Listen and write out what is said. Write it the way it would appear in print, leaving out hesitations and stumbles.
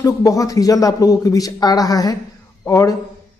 Look बहुत ही जल्द आप लोगों के बीच आ रहा है और।